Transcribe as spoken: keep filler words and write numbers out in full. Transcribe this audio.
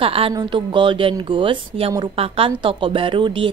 Untuk Golden Goose yang merupakan toko baru di